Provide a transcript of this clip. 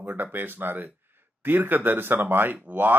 உங்ககிட்ட பேசினாரு? தீர்க்க தரிசனமாய்.